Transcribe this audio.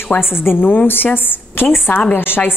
Com essas denúncias. Quem sabe achar